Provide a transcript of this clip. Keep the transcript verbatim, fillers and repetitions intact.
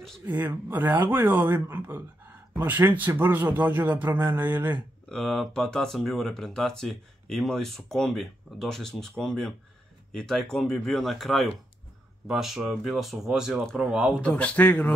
I reaguju ovi mašinci brzo, dođu da promene ili? E, pa tad sam bio u reprezentaciji i imali su kombi, došli smo s kombijem i taj kombi je bio na kraju. Baš bila su vozila prvo auta. Dok stignu.